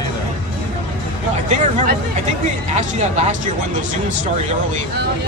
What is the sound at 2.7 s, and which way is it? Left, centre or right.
Speech, right.